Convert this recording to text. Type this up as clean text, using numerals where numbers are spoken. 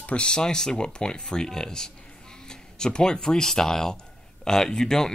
Precisely what Pointfree is. So Point Freestyle, you don't